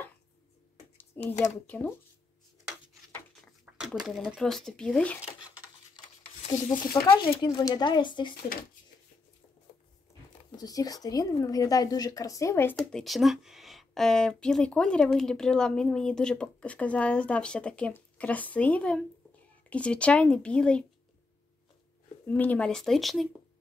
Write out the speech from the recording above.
І я викину. Буде в мене просто білий скетчбук, і покажу, як він виглядає з цих сторін. З усіх сторін він виглядає дуже красиво і естетично. Білий колір я вибрала, він мені дуже здався таким красивим, такий звичайний білий, мінімалістичний.